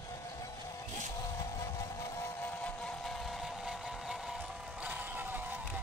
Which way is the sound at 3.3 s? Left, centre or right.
Centre.